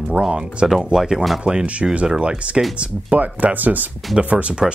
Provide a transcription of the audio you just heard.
Wrong, because I don't like it when I play in shoes that are like skates, but that's just the first impression.